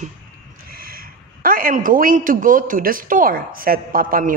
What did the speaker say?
I am going to go to the store, said Papa Mew.